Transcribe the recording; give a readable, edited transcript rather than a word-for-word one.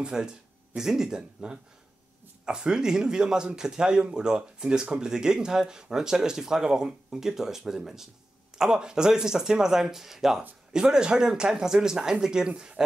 Umfeld, wie sind die denn? Ne? Erfüllen die hin und wieder mal so ein Kriterium oder sind die das komplette Gegenteil? Und dann stellt euch die Frage, warum umgebt ihr euch mit den Menschen? Aber das soll jetzt nicht das Thema sein. Ja, ich wollte Euch heute einen kleinen persönlichen Einblick geben.